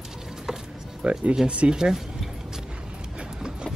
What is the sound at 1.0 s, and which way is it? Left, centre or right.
Speech, right.